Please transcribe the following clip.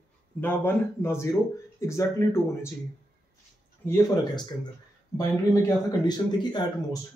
ना 1 ना 0, एग्जैक्टली 2 होने चाहिए। ये फर्क है इसके अंदर। बाइनरी में क्या था, कंडीशन थी कि एट मोस्ट।